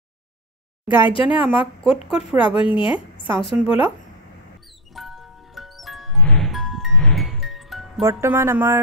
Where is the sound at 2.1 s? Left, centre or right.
Centre.